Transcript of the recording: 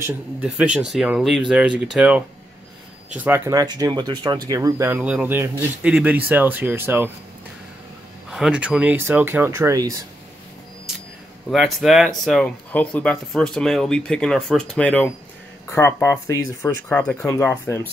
Deficiency on the leaves there, as you can tell. Just lack of nitrogen, but they're starting to get rootbound a little there. There's itty bitty cells here, so 128 cell count trays. Well, that's that. So hopefully about the 1st of May, we'll be picking our first tomato crop off these, the first crop that comes off them.